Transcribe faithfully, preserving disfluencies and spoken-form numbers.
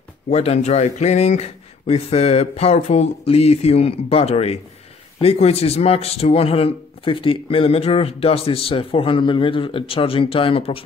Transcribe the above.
Wet and dry cleaning with a powerful lithium battery. Liquids is max to one hundred fifty millimeter, dust is four hundred millimeter, and charging time approximately.